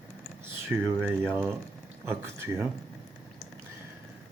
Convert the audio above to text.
Suyu ve yağı akıtıyor.